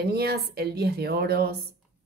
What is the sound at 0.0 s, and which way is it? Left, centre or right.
A woman's voice, right.